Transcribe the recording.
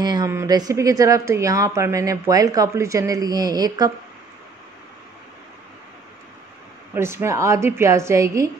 हम रेसिपी की तरफ। तो यहाँ पर मैंने बॉयल काबुली चने लिए हैं 1 कप और इसमें आधी प्याज जाएगी।